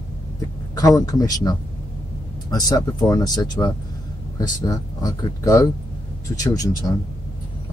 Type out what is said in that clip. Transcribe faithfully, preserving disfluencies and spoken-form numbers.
The current commissioner. I sat before and I said to her, Cressida, I could go to a children's home.